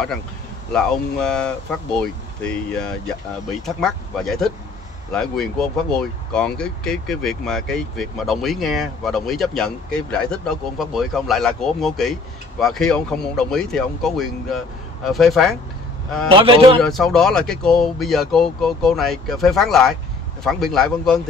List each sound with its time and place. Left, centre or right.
0.7 s speech: centre
16.3 s speech: centre
16.8 s speech: centre